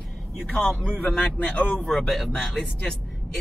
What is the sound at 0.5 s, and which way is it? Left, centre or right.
Speech, left.